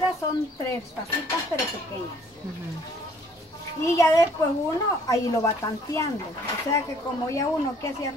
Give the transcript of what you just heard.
Son 3 tacitas, pero pequeñas. Y ya después uno ahí lo va tanteando. O sea que como ya uno que hacía.